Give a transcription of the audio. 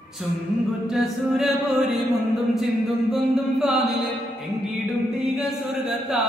ചുങ്കുറ്റ സുരപുരി മുന്തും ചിന്തും പൊന്തും ഫാതിലെ എങ്കിടും തീക സ്വർഗത്താ.